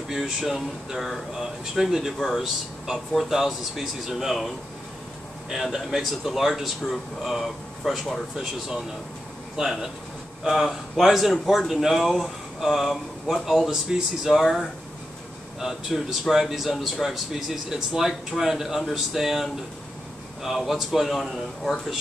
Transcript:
Distribution, they're extremely diverse. About 4,000 species are known, and that makes it the largest group of freshwater fishes on the planet. Why is it important to know what all the species are to describe these undescribed species? It's like trying to understand what's going on in an orchestra.